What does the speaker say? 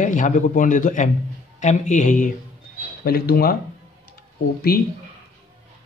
यहाँ पे कोई पॉइंट दे दो M, M A है ये, मैं लिख दूंगा OP।